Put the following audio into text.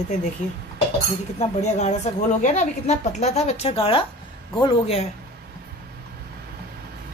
देखिए देखिए कितना बढ़िया गाढ़ा सा घोल हो गया ना। अभी कितना पतला था, अच्छा गाढ़ा घोल हो गया है।